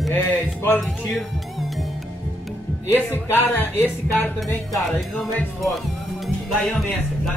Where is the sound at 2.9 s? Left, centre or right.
Left.